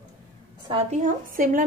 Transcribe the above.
साथ ही हम शिमला